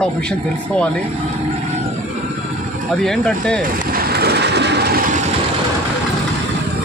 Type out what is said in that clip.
ఒక విషయం తెలుసుకోవాలి. అది ఏంటంటే,